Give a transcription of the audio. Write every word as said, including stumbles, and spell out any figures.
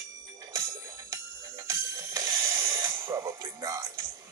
Probably not.